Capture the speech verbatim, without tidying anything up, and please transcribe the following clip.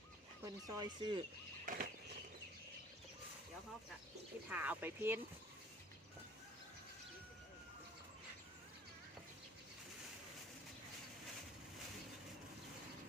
เพิ่นซอยซื้อ เดี๋ยวเขากะที่ถาเอาไปเพ้น